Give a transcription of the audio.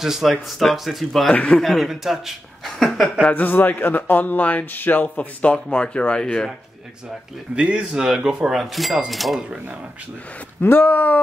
Just like stocks that you buy and you can't even touch. Yeah, this is like an online shelf of stock market right here. Exactly. These go for around $2,000 right now, actually. No!